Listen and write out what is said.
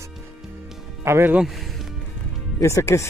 A ver, don. ¿Ese qué es?